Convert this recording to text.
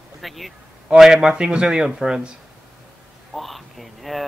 Was that you? Oh yeah, my thing was only on friends. Fucking hell.